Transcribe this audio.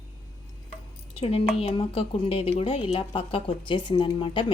చూడండి, ఎముకకు ఉండేది కూడా ఇలా పక్కకు వచ్చేసింది అనమాట.